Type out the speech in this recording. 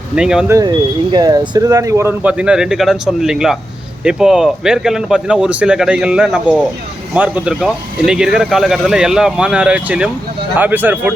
நீங்கள் வந்து இங்கே சிறுதானிய உணவுன்னு பார்த்தீங்கன்னா 2 கடைன்னு சொன்னோம் இல்லைங்களா? இப்போது வேர்க்கடலைன்னு பார்த்தீங்கன்னா ஒரு சில கடைகளில் நம்ம மார்க் கொடுத்துருக்கோம். இன்றைக்கி இருக்கிற காலகட்டத்தில் எல்லா மாநகராட்சியிலும் ஆஃபீஸர் ஃபுட்.